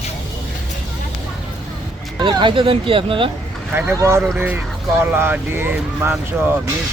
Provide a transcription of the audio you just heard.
এদের খাইতে দেন কি আপনারা? খাইতে পাউরুটি, কলা, ডিম, মাংস।